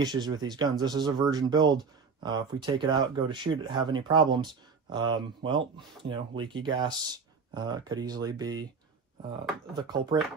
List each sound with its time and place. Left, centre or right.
0.0 s speech: centre